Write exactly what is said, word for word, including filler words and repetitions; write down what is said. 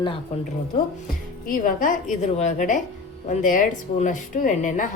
ಹಾಕ್ಕೊಂಡಿರೋದು. ಇವಾಗ ಇದ್ರ ಒಳಗಡೆ ಒಂದೆರಡು ಸ್ಪೂನಷ್ಟು ಎಣ್ಣೆನ.